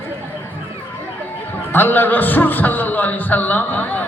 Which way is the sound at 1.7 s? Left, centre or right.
Left.